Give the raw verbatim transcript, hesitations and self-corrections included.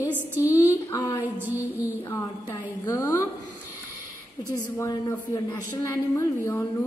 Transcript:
Is T I G E R, tiger, which is one of your national animal. We all know.